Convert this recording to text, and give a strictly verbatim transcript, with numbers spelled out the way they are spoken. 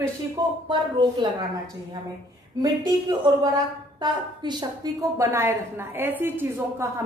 कृषि को पर रोक लगाना चाहिए हमें, मिट्टी की उर्वरकता की शक्ति को बनाए रखना, ऐसी चीजों का हम।